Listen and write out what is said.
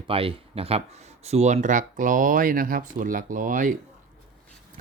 ไปนะครับ ส่วนหลักร้อยนะครับ ส่วนหลักร้อย